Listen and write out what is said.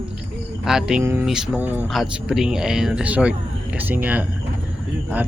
ating mismong hot spring and resort kasi nga.